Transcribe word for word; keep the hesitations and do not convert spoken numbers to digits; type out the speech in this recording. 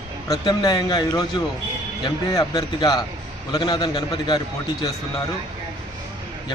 ప్రత్యామ్నాయంగా ఈరోజు ఎంపీ అభ్యర్థిగా ఉలగనాథన్ గణపతి గారు పోటీ చేస్తున్నారు.